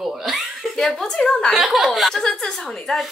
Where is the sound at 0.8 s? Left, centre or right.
Centre.